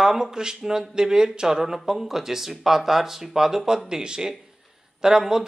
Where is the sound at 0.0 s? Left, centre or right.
Centre.